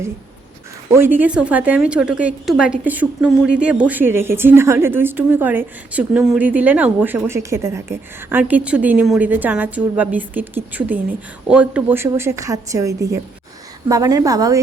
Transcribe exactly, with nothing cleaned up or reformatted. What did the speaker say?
ওইদিকে সোফাতে আমি ছোটোকে একটু বাটিতে শুকনো মুড়ি দিয়ে বসিয়ে রেখেছি, নাহলে দুষ্টুমি করে। শুকনো মুড়ি দিলে না বসে বসে খেতে থাকে। আর কিচ্ছু দিইনি মুড়িতে, চানাচুর বা বিস্কিট কিচ্ছু দিইনি, ও একটু বসে বসে খাচ্ছে ওইদিকে। বাবানের বাবাও।